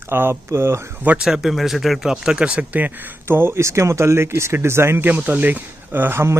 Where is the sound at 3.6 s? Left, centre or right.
Right.